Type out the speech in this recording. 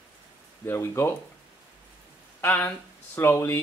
There we go. And slowly